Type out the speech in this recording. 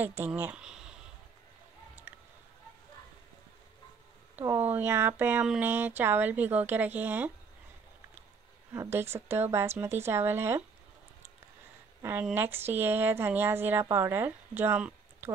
रख देंगे। तो यहाँ पे हमने चावल भिगो के रखे हैं, आप देख सकते हो बासमती चावल है। एंड नेक्स्ट ये है धनिया ज़ीरा पाउडर, जो हम।